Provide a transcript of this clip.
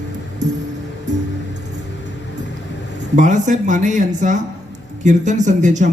बाळासाहेब माने यांचा कीर्तन संध्येच्या.